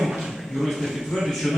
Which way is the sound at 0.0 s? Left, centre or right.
Centre.